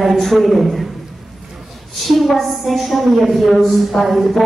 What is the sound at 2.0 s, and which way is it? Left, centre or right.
A woman's voice, centre.